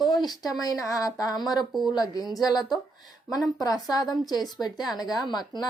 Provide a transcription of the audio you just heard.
ఇష్టమైన ఆ తామర పూల గింజలతో మనం ప్రసాదం చేసి పెడితే, అనగా మక్నా.